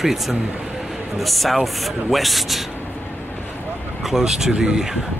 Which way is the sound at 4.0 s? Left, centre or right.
Centre.